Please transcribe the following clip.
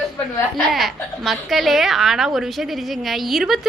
இல்ல மக்களே, ஆனா ஒரு விஷயம் தெரிஞ்சுங்க, 20.